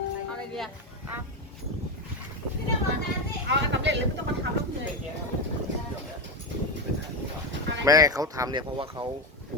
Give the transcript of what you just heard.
เอาอะไรดีอะเอาสำเร็จเลยไม่ต้องมาทำลูกเหนื่อย แม่เขาทำเนี่ยเพราะว่าเขา